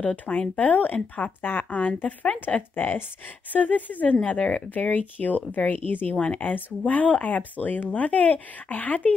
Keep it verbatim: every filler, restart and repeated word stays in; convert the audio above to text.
Little twine bow and pop that on the front of this. So this is another very cute, very easy one as well. I absolutely love it. I had these